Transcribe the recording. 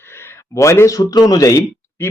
বয়েলের সূত্র অনুযায়ী।